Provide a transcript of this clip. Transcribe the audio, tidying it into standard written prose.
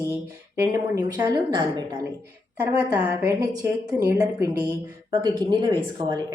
2-3 నిమిషాలు నానబెట్టాలి. తర్వాత వెంటనే చేతితో నీళ్ళని పిండి ఒక గిన్నెలో వేసుకోవాలి.